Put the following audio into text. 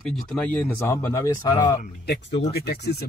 पे जितना ये निज़ाम बना हुआ है, सारा टैक्स, लोगों के टैक्सेस से।